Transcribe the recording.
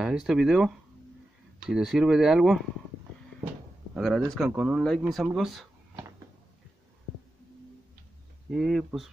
Este video. Si les sirve de algo, agradezcan con un like, mis amigos. Y pues.